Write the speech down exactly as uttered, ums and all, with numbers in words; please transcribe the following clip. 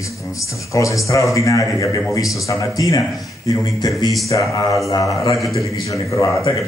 Cose straordinarie che abbiamo visto stamattina in un'intervista alla radiotelevisione croata che